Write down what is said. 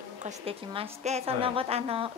越してきまして、その後、